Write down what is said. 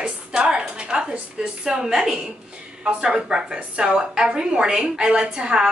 I start? Oh my god, there's so many. I'll start with breakfast. So every morning I like to have